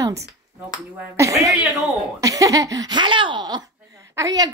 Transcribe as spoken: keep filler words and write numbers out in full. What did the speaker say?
No, can you um, Where are you going? Hello! Are you